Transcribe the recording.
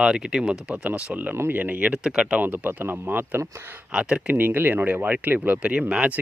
எல்லாருக்கிட்டையும் வந்து பார்த்தோன்னா சொல்லணும். என்னை எடுத்துக்காட்டாக வந்து பார்த்தோன்னா மாற்றணும். அதற்கு நீங்கள் என்னுடைய வாழ்க்கையில் இவ்வளோ பெரிய மேஜிக்.